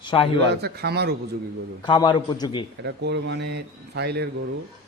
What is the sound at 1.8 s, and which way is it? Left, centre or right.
Speech, centre.